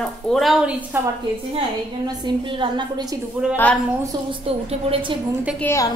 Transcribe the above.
ওরাও রিচ খাবার খেয়েছে। হ্যাঁ, এই জন্য সিম্পল রান্না করেছি দুপুরবেলা। আর মৌ সবুজ তো উঠে পড়েছে ঘুম থেকে, আর